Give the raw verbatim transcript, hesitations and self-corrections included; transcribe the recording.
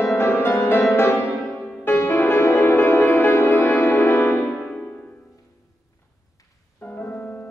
(no speech)